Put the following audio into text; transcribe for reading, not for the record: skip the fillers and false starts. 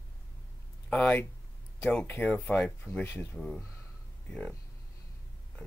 I don't care if I permissions were, you know.